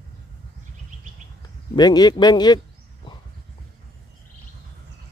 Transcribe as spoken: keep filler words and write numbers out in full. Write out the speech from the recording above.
เบ่งอีกเบ่งอีก